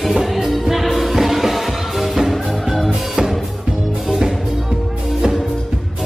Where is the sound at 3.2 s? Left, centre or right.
Right.